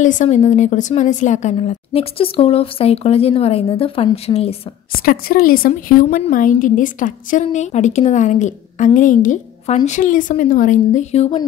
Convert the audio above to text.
എന്നതിനെക്കുറിച്ച് മനസ്സിലാക്കാനുള്ളത്. Next school of psychology എന്ന് പറയുന്നത് functionalism. Structuralism human മൈൻഡിൻ്റെ സ്ട്രക്ചറിനെ പഠിക്കുന്നതാണെങ്കിൽ, അങ്ങനെയെങ്കിൽ ഫങ്ഷണലിസം എന്ന് പറയുന്നത് ഹ്യൂമൻ